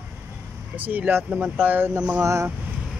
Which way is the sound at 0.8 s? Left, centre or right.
Right.